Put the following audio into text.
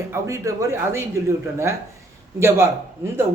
அப்படின்ற மாதிரி அதையும் சொல்லி விட்டோன்னே, இங்கே பார், இந்த